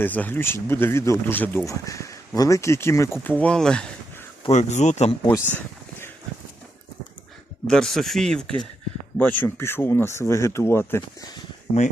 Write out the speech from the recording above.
Заглючить, буде відео дуже довге. Великі, які ми купували по екзотам, ось Дар Софіївки. Бачимо, пішов у нас вегетувати. Ми